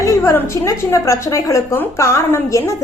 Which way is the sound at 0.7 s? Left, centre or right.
Left.